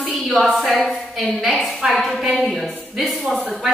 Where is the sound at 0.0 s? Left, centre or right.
Right.